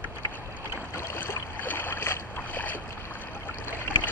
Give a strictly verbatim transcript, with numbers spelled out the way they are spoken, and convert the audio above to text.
(no speech)